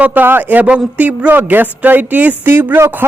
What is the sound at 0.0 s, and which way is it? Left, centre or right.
Speech, right.